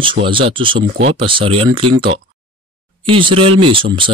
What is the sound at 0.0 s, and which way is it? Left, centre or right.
Speech, right.